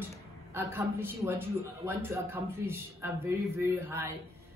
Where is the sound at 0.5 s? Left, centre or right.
Centre.